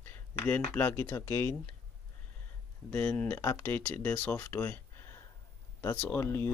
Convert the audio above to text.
Then plug it again, then update the software. That's all you.